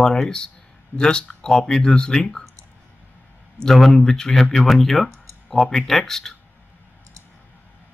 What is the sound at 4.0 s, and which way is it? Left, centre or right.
Speech, centre.